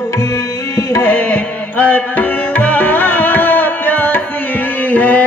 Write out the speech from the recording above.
भूखी है अथवा प्यासी है।